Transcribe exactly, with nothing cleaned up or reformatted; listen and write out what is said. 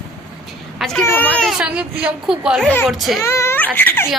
আজকে তোমাদের সঙ্গে প্রিয়ম খুব গল্প করছে। আজকে প্রিয়ম।